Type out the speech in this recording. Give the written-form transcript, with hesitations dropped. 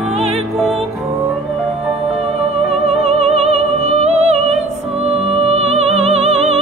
맑고.